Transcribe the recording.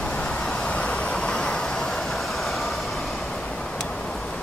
(no speech)